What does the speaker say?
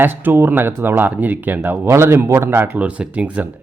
സ്റ്റോറിനകത്ത് നമ്മൾ അറിഞ്ഞിരിക്കേണ്ട വളരെ ഇമ്പോർട്ടന്റ് ആയിട്ടുള്ള ഒരു സെറ്റിങ്സ് ഉണ്ട്.